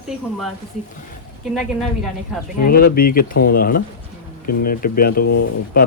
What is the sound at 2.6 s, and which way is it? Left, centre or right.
Speech, left.